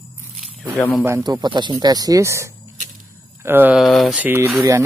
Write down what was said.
Juga membantu fotosintesis si duriannya.